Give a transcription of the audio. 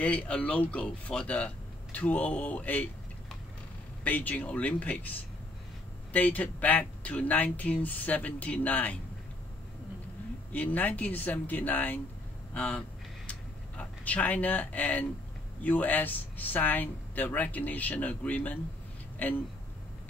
A logo for the 2008 Beijing Olympics dated back to 1979. In 1979, China and U.S. signed the recognition agreement, and